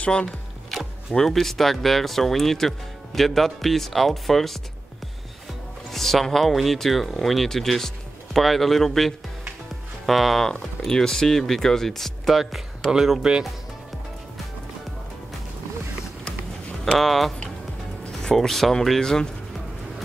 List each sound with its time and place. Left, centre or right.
0.0 s speech: centre
1.1 s speech: centre
5.9 s speech: centre
16.8 s speech: centre